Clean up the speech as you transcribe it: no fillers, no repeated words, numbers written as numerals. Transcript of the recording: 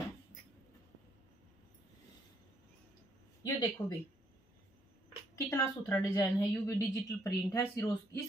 ये देखो भाई कितना सुथरा डिजाइन है, यू भी डिजिटल प्रिंट है सिरोस्की।